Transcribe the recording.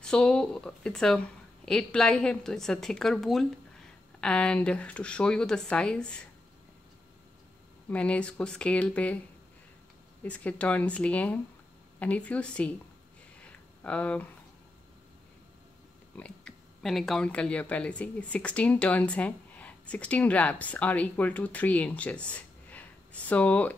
So it's a 8 ply है, तो it's a thicker wool. And to show you the size, मैंने इसको scale पे इसके टर्न्स लिए हैं। And if you see, मैंने काउंट कर लिया पहले से, 16 टर्न्स हैं। 16 wraps are equal to 3 inches. So.